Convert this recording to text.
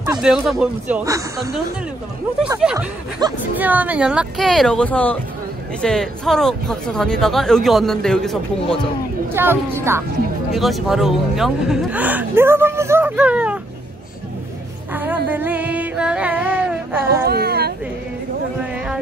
근데 내 영상 보면 진짜 완전 흔들리면서 막 심심하면 연락해 이러고서 이제 서로 각자 다니다가 여기 왔는데 여기서 본 거죠. 진짜 웃기다. 이것이 바로 운명? 내가 너무 좋아하는 노래야. I don't believe that everybody sees the way I